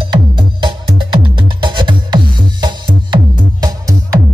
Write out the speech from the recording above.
(no speech)